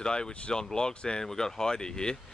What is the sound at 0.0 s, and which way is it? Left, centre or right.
Speech, left.